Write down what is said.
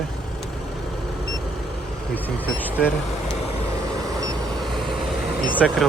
84. І це крило.